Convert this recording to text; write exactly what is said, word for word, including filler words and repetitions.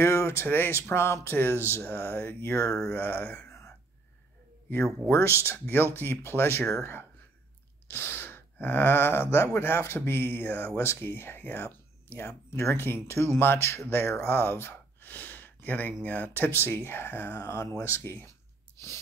Today's prompt is uh, your uh, your worst guilty pleasure. Uh, that would have to be uh, whiskey. Yeah, yeah. Drinking too much thereof, getting uh, tipsy uh, on whiskey.